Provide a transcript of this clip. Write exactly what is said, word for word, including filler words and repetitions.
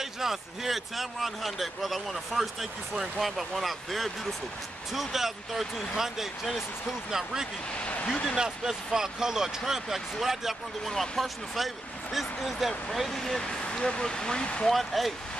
Johnson here at Tameron Hyundai, brother. I want to first thank you for inquiring about one of our very beautiful two thousand thirteen Hyundai Genesis Coupes. Now, Ricky, you did not specify color or trim package, so what I did, I brought one of my personal favorites. This is that Radiant Silver three point eight.